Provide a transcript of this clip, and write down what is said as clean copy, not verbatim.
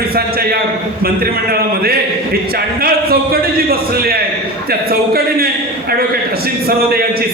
फडणवीसांच्या या मंत्रिमंडळामध्ये ही चांडाळ चौकडी जी बसलेली आहे, त्या चौकडीने ॲडव्होकेट असीम सरोदे यांची.